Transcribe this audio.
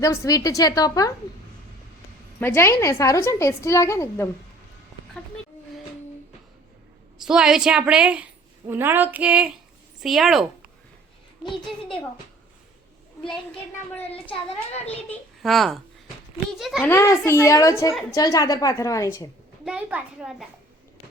એકદમ સ્વીટ છે તો પણ મજા આવી ને? સારું છે ને? ટેસ્ટી લાગે ને એકદમ? શું આવ્યું છે આપણે? ઉનાળો કે શિયાળો? નીચેથી દેખો, બ્લેન્કેટ ના મળે એટલે ચાદર જ લીધી. નીચે. ના, શિયાળો છે. ચલ, ચાદર પાથરવાની છે. નહીં પાથરવાના.